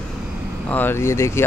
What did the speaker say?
और ये देखिए।